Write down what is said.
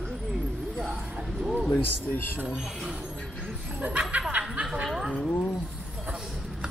PlayStation. 그리고.